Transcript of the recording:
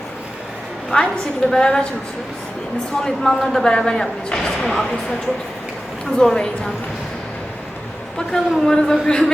Aynı şekilde beraber çalışıyoruz. Yani son idmanları da beraber yapmaya çalıştık ama atmosfer çok zor ve heyecanlı. Bakalım, umarım.